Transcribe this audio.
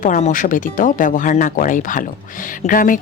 পরামর্শ ব্যতীত ব্যবহার না করাই ভালো। গ্রামে।